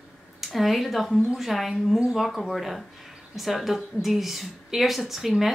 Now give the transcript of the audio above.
Een hele dag moe zijn, moe wakker worden. Zo, die eerste trimester.